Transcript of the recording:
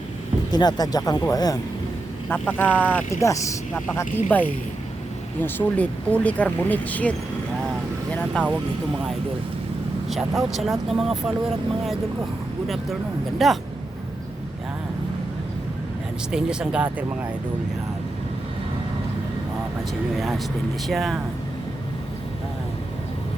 Tinatadyakan ko, ayan. Napakatigas, napakatibay. Yung solid polycarbonate sheet. Yan, yan ang tawag nito, mga idol. Shout out sa lahat ng mga follower at mga idol ko. Good afternoon. Ganda. Yan. Yan, stainless ang gutter, mga idol. Yan. Mapapansin nyo yan, stainless yan. Yan.